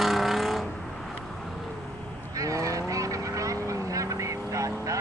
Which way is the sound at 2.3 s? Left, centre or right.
Right.